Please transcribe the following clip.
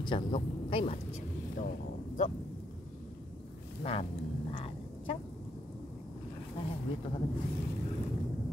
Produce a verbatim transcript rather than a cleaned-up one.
ちゃんの、はい、まるちゃん、どうぞ。まんまるちゃん。はい、上と食べる。